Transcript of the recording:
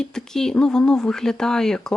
Такі, ну, воно виглядає класно.